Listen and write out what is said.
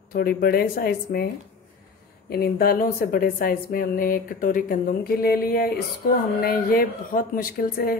थोड़ी बड़े साइज़ में, यानी दालों से बड़े साइज़ में हमने एक कटोरी गंदम की ले ली है। इसको हमने ये बहुत मुश्किल से।